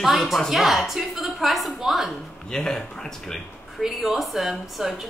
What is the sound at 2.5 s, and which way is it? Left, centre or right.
Speech, centre.